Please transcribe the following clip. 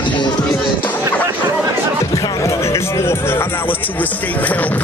Conquer, it's war, allow us to escape hell.